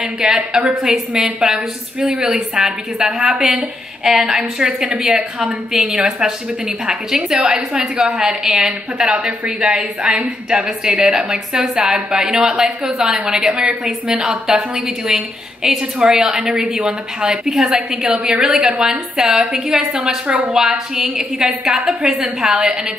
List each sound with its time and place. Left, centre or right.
0.0 s a woman's voice: centre